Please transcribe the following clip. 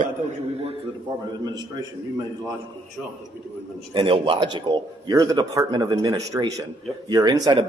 I told you we work for the Department of Administration. You made a logical jump that we do administration. And illogical. You're the Department of Administration. Yep. You're inside a